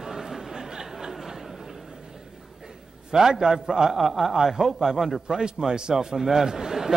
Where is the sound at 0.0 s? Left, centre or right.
Centre.